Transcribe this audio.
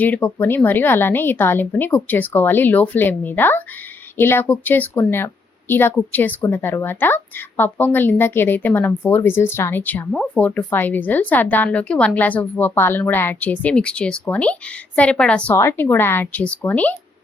జీడిపప్పుని మరియు అలానే ఈ తాలింపుని కుక్ చేసుకోవాలి లో ఫ్లేమ్ మీద. ఇలా కుక్ చేసుకున్న తర్వాత పప్పొంగల్ ఇందాక ఏదైతే మనం 4 విజిల్స్ రానిచ్చామో 4 to 5 whistles, దానిలోకి 1 గ్లాస్ ఆఫ్ పాలను కూడా యాడ్ చేసి మిక్స్ చేసుకొని సరిపడా సాల్ట్ని కూడా యాడ్ చేసుకొని.